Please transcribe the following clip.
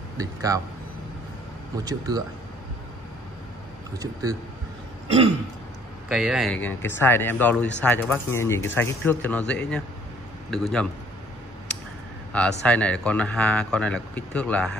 Đỉnh cao. 1,4 triệu ạ. 1,4 triệu. Cái này, cái size này em đo luôn cái size cho bác nhìn cái size kích thước cho nó dễ nhá, đừng có nhầm. Size này là con này là kích thước là.